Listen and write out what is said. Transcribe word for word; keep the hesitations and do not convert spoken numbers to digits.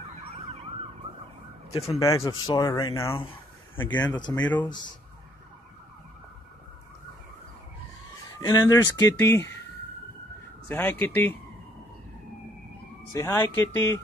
Different bags of soil right now. Again, the tomatoes. And then there's Kitty. Say hi, Kitty. Say hi, Kitty.